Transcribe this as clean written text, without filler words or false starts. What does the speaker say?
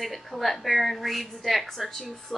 That Colette Baron Reid's decks are too fluffy.